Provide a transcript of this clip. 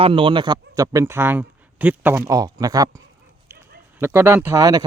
านโน้นนะครับจะเป็นทางทิศตะวันออกนะครับ แล้วก็ด้านท้ายนะครับ